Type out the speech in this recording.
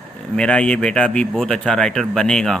मेरा ये बेटा भी बहुत अच्छा राइटर बनेगा।